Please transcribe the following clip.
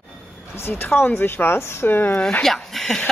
Sie trauen sich was. Ja.